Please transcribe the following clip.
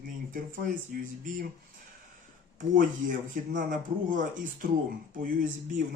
Інтерфейс, USB, PoE, вхідна напруга і струм. По USB.